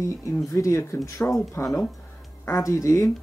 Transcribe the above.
The NVIDIA control panel added in.